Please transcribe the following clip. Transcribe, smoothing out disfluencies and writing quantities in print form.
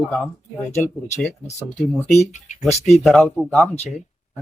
ગામ વેજલપુર છે અને સૌથી મોટી વસ્તી ધરાવતું ગામ છે.